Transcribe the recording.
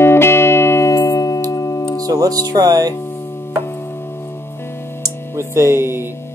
So let's try with a